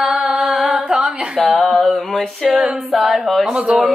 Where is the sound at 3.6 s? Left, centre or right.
Right.